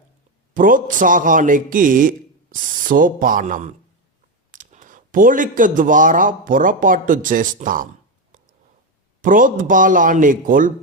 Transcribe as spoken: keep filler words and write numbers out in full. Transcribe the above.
ప్రోత్సాహానికి సోపానం. పోలిక ద్వారా పొరపాటు చేస్తాం. ప్రోద్బలాన్ని కోల్పో.